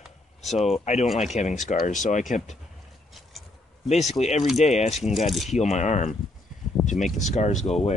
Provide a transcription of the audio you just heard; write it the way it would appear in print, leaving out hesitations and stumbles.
So I don't like having scars, so I kept basically every day asking God to heal my arm, to make the scars go away.